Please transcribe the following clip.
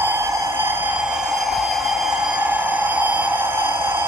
(no speech)